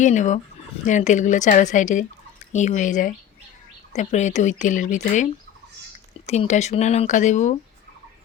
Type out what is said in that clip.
নেব যেন তেলগুলো চারো সাইডে হয়ে যায়। তারপরে তো ওই তেলের ভিতরে 3টা শুকনো লঙ্কা দেবো।